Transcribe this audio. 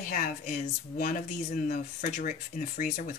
I have is one of these in the refrigerator, in the freezer with